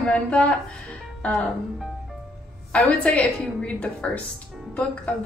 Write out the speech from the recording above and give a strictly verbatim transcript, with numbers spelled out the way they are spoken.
Recommend that. Um, I would say if you read the first book of